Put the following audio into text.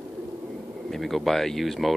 Maybe go buy a used motor.